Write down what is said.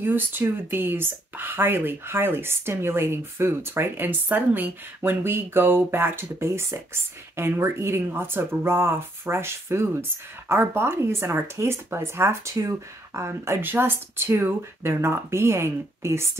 Used to these highly, highly stimulating foods, right? And suddenly when we go back to the basics and we're eating lots of raw, fresh foods, our bodies and our taste buds have to adjust to there not being these